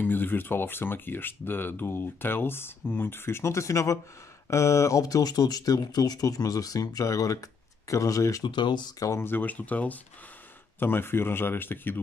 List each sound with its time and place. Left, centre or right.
0.0 s speech: left
8.5 s speech: left
9.2 s speech: left
10.8 s speech: left